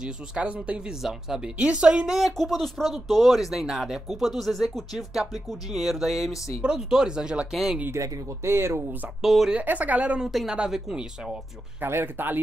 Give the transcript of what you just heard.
Disso. Os caras não têm visão, sabe? Isso aí nem é culpa dos produtores, nem nada. É culpa dos executivos que aplicam o dinheiro da AMC. Produtores, Angela Kang, Greg Nicotero, os atores, essa galera não tem nada a ver com isso, é óbvio. A galera que tá ali.